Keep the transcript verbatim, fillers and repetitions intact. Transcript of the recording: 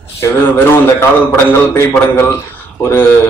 வெறும் வெறும் இந்த காதல் படங்கள், பேய் படங்கள், ஒரு.